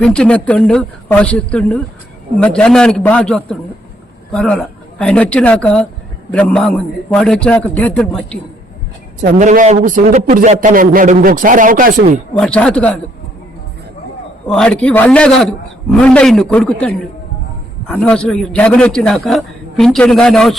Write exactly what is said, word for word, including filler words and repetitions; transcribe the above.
Pension ఎత్తుండు, అవసిస్తుండు, మా జనానికి బాగా చూస్తుండు. పర్వాలా, ఆయన వచ్చినాక బ్రహ్మాంగం ఉంది. వాడు వచ్చినాక దరిద్రం పట్టింది. చంద్రబాబుకు సింగపూర్ చేస్తాను అంటున్నాడు, ఇంకొకసారి అవకాశం ఇయ్యి. వాడి చేత కాదు, వాడికి వల్లే కాదు, ముండయిండు కొడుకు తండ్రి. అనవసరం. జగన్ వచ్చినాక పింఛను కానీ అవసరం.